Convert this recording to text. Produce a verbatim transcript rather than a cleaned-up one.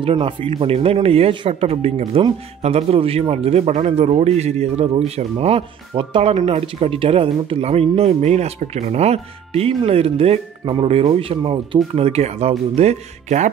நான் ஃபீல் பண்ணியிருந்தேன். இன்னொன்று ஏஜ் ஃபேக்டர் அப்படிங்கிறதும் அந்த இடத்துல ஒரு விஷயமா இருந்தது. பட் ஆனால் இந்த ஒரு ஓடிஐ சீரியஸில் ரோஹித் சர்மா ஒத்தாளாக நின்று அடித்து காட்டிட்டார். அது மட்டும் இல்லாமல் இன்னொரு மெயின் ஆஸ்பெக்ட் என்னென்னா, டீமில் இருந்து நம்மளுடைய ரோஹித் சர்மாவை தூக்குனதுக்கே, அதாவது வந்து கேப்